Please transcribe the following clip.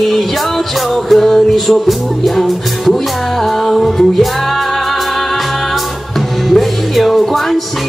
你要就喝，你说不要不要不要，没有关系。